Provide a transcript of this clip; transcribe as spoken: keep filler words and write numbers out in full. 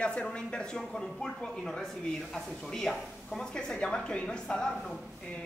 Hacer una inversión con un pulpo y no recibir asesoría. ¿Cómo es que se llama el que vino a instalarlo? Eh,